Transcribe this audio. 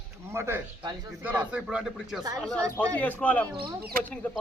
ఎమ్మటే ఇద్దరు వస్తే ఇప్పుడు అంటే ఇప్పుడు ఇచ్చేస్తాం. చేసుకోవాలి. వచ్చిన.